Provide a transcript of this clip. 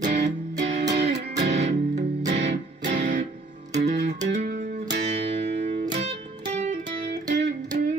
(no speech)